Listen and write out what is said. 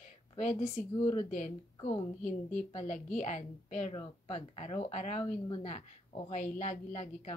Pwede siguro din kung hindi palagian, pero pag araw-arawin mo na o kay lagi-lagi kang